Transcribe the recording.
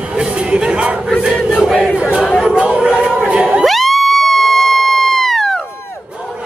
If Stephen Harper's in the way, we're gonna roll right over him. Woo!